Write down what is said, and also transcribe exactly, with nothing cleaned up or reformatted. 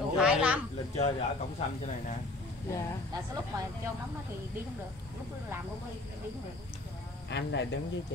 Phải lắm. Lên chơi thì ở cổng xanh trên này nè. Dạ. Là cái lúc mà cho móng nó thì đi không được, lúc làm luôn đi đi không được. Anh là đứng với chị.